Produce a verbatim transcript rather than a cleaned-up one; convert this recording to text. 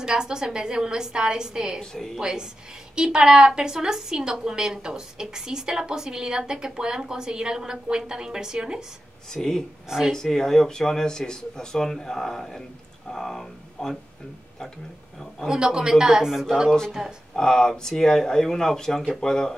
Gastos en vez de uno estar, este, Sí. pues. Y para personas sin documentos, ¿existe la posibilidad de que puedan conseguir alguna cuenta de inversiones? Sí, hay, Sí. sí, hay opciones si s- son ah, en, um, un- undocumented, un- Undocumentadas. Undocumentados. Undocumentadas. Ah, sí, hay, hay una opción que puedo.